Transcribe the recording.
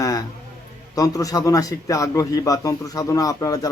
তন্ত্র সাধনা শিখতে আগ্রহী বা তন্ত্র সাধনা আপনারা যারা